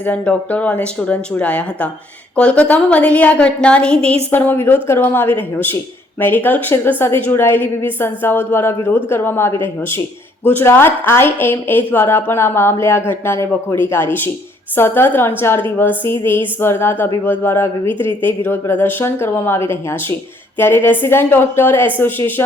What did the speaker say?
ડોક્ટરો અને સ્ટુડન્ટ જોડાયા હતા. કોલકાતામાં બનેલી આ ઘટનાની દેશભરમાં વિરોધ કરવામાં આવી રહ્યો છે. મેડિકલ ક્ષેત્ર સાથે જોડાયેલી વિવિધ સંસ્થાઓ દ્વારા વિરોધ કરવામાં આવી રહ્યો છે. ગુજરાત આઈએમએ દ્વારા પણ આ મામલે આ ઘટનાને વખોડી કાઢી છે. સતત 3-4 દિવસથી દેશભરના તબીબો દ્વારા વિવિધ રીતે વિરોધ પ્રદર્શન કરવામાં આવી રહ્યા છે, ત્યારે resident doctor association.